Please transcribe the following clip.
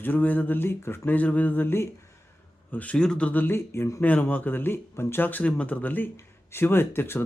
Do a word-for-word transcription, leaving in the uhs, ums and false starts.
ಯಜುರ್ವೇದದಲ್ಲಿ, ಕೃಷ್ಣ ಯಜುರ್ವೇದದಲ್ಲಿ, ಶ್ರೀರುದ್ರದಲ್ಲಿ, ಎಂಟನೇ ಅನುವಾಕದಲ್ಲಿ, ಪಂಚಾಕ್ಷರಿ ಮಂತ್ರದಲ್ಲಿ, ಶಿವ ಯತ್ಯಕ್ಷರ.